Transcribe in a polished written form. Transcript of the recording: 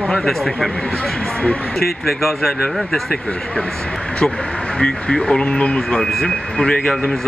Buna destek vermektedir. Şehit ve gazi ailelerine destek verir kendisi. Çok büyük bir olumluluğumuz var bizim. Buraya geldiğimiz